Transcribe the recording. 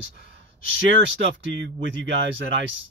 Share stuff with you guys that I